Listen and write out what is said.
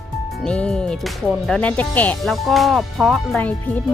นี่ทุกคนแล้วแนนจะแกะแล้วก็เพาะในพีช